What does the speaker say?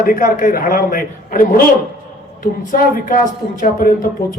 अधिकार काही राहणार नाही. आणि म्हणून तुमचा विकास तुमच्यापर्यंत पोहोचू.